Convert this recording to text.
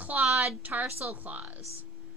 Clawed tarsal claws.